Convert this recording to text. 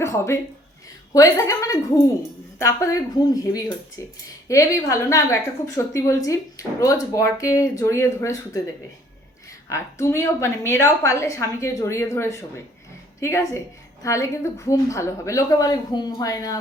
হবে, হয়ে থাকে মানে ঘুম, তারপরে ঘুম হেভি হচ্ছে, হেভি ভালো না গো। একটা খুব সত্যি বলছি, রোজ বরকে জড়িয়ে ধরে শুতে দেবে, আর তুমিও মানে মেয়েরাও পারলে স্বামীকে জড়িয়ে ধরে শোবে, ঠিক আছে? তাহলে কিন্তু ঘুম ভালো হবে। লোকে বলে ঘুম হয় না।